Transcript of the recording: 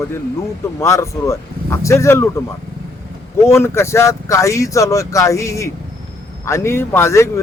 लूट मार सुरू आहे, अक्षरशः लूटमार. कोण कशात काहीही चालू आहे, काहीही. आणि माझे एक.